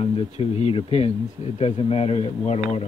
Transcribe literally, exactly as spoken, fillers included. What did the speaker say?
the two heater pins. It doesn't matter at what order.